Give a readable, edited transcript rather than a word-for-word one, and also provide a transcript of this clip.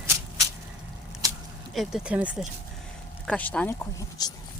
Evde temizlerim. Birkaç tane koyayım içine.